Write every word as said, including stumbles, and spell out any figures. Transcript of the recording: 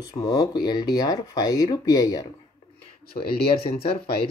Smoke, L D R, fire, P I R. So L D R sensor, fire.